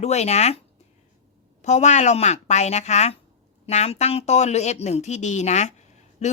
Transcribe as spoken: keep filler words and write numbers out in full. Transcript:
ด้วยนะ เพราะว่าเราหมักไปนะคะ น้ำตั้งต้นหรือ เอฟ หนึ่ง ที่ดีนะ หรือ